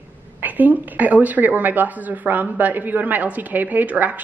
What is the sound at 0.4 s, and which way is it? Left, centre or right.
A woman's voice, right.